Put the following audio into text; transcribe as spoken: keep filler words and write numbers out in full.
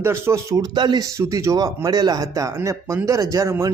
પંદરસો સુડતાલીસ સુધી જોવા મળેલા હતા અને પંદર હજાર મણ.